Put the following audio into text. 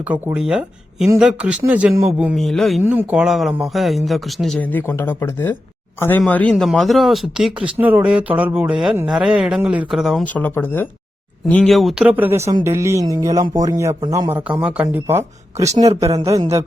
இருக்கக்கூடிய இந்த கிருஷ்ண ஜென்ம பூமியில இன்னும் கோலாகலமாக இந்த கிருஷ்ண ஜெயந்தி கொண்டாடப்படுது. அதே மாதிரி இந்த மதுராவை சுற்றி கிருஷ்ணருடைய தொடர்புடைய நிறைய இடங்கள் இருக்கிறதாகவும் சொல்லப்படுது. நீங்கள் உத்தரப்பிரதேசம், டெல்லி இங்கெல்லாம் போறீங்க அப்படின்னா மறக்காம கண்டிப்பாக கிருஷ்ணர் பிறந்த இந்த